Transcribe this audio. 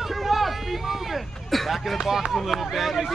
Two up, be moving. Back in the box a little bit.